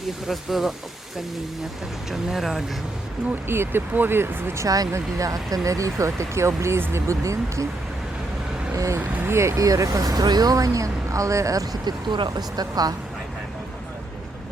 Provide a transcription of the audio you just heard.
Їх розбило об каміння, так що не раджу. Ну і типові, звичайно, для Тенеріфе такі облізлі будинки. Є і реконструйовані, але архітектура ось така.